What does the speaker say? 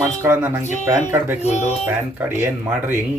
ಮಾಡಿಸ್ಕೊಳ್ಳೋಣ. ನನಗೆ PAN card ಬೇಕು. ಇವಳ್ದು PAN card ಏನು ಮಾಡ್ರಿ, ಹೆಂಗ್.